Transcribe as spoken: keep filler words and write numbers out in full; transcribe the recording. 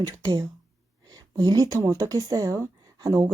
좋대요. 뭐 일 리터면 어떻겠어요? 한 오.